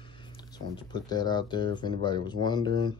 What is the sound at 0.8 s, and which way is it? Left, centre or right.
Speech, centre.